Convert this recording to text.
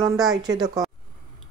Oglądajcie do końca.